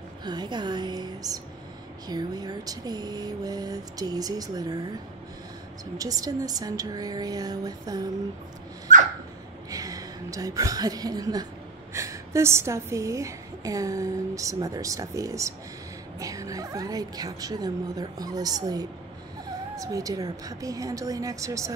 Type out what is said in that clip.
Hi guys, here we are today with Daisy's litter. So I'm just in the center area with them, and I brought in this stuffy and some other stuffies, and I thought I'd capture them while they're all asleep. So we did our puppy handling exercise.